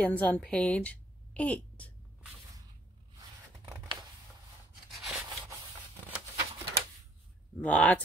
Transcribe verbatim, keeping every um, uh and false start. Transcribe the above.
Begins on page eight. Lots